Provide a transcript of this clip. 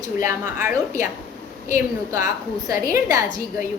ચૂલામાં આળોટ્યા. એમનું તો આખું શરીર દાઝી ગયું.